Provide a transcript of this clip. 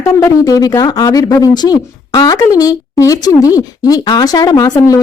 శాకంబరీ దేవిగా ఆవిర్భవించి ఆకలిని తీర్చింది ఈ ఆషాఢ మాసంలో.